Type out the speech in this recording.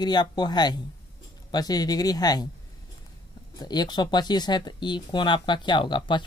Degree आपको है ही, 25 degree है ही, तो 125 है, तो ये कोण आपका क्या होगा?